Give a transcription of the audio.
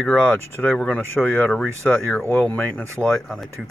Garage. Today we're going to show you how to reset your oil maintenance light on a